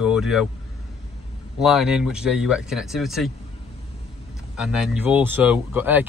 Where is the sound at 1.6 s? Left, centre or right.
Centre.